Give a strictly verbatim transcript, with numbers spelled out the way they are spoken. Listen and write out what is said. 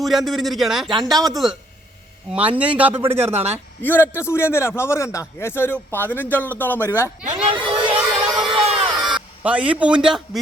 സൂര്യാന്തി വിരിഞ്ഞിരിക്കുകയാണ്. രണ്ടാമത്തത് മഞ്ഞയും കാപ്പിപ്പൊടിയും ചേർന്നാണ്. ഈ ഒരൊറ്റ സൂര്യാന്തി ഫ്ലവർ കണ്ട ഏകദേശം ഒരു പതിനഞ്ചോളത്തോളം വരുവേ. അപ്പൊ ഈ പൂവിന്റെ.